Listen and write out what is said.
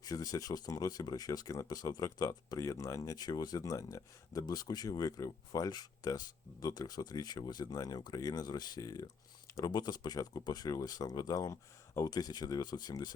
В 66 році Брайчевський написав трактат «Приєднання чи воз'єднання», де блискуче викрив фальш тез до 300-річчя воз'єднання України з Росією. Робота спочатку поширилась самвидавом, а у 1970